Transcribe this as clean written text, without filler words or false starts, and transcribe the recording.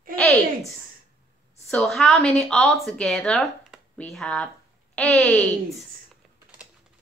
8. So how many altogether? We have 8.